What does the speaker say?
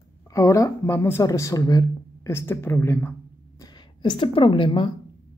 Ahora vamos a resolver este problema. Este problema